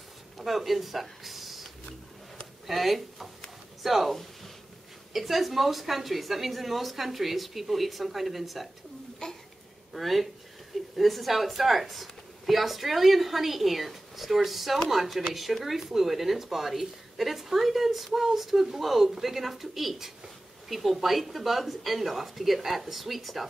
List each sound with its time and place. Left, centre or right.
0.4 s speech: centre
9.2 s a sound: left
9.9 s speech: centre